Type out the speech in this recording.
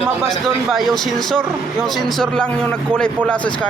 Lumabas doon ba yung sensor? Yung sensor lang yung nagkulay pula sa scanner.